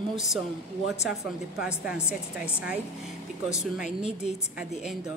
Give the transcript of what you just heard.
Remove some water from the pasta and set it aside because we might need it at the end of.